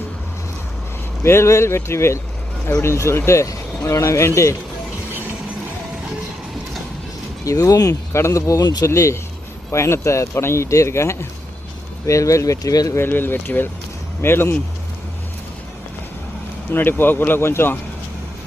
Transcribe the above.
வேல்வேல் வெற்றிவேல் அப்படின்னு சொல்லிட்டு முருகனை வேண்டி இதுவும் கடந்து போகும்னு சொல்லி பயணத்தை தொடங்கிக்கிட்டே இருக்கேன். வேல்வேல் வெற்றிவேல், வேல்வேல் வெற்றிவேல். மேலும் முன்னாடி போகக்குள்ள கொஞ்சம்.